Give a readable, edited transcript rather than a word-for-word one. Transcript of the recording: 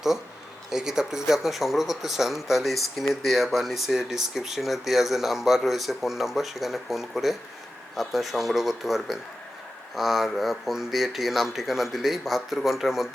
তো এই কিতাবটি যদি আপনার সংগ্রহ করতে চান, তাহলে স্ক্রিনে দেয়া বা নিচে ডিসক্রিপশনে দেওয়া যে নাম্বার রয়েছে, ফোন নাম্বার, সেখানে ফোন করে আপনার সংগ্রহ করতে পারবেন। আর ফোন দিয়ে নাম ঠিকানা দিলেই 72 ঘন্টার মধ্যে।